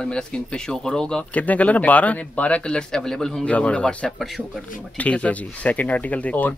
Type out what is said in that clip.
मेरा स्क्रीन पे शो हो रहा होगा। कितने colour? 12 colours available होंगे, वो मैं व्हाट्सएप पर शो कर दूंगा। ठीक है जी। सेकंड आर्टिकल देखते हैं। और।